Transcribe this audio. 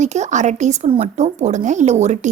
இதுக்கு அரை டீஸ்பூன் மட்டும் போடுங்க, இல்லை ஒரு.